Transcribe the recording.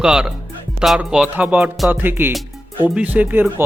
তার কথাবার্তা থেকে অভিষেকের।